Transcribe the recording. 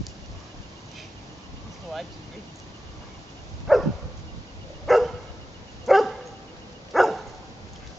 He's watching you.